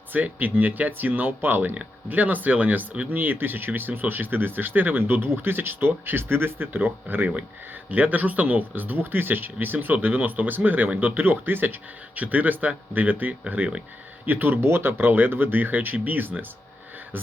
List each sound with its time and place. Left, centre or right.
0.1 s speech: right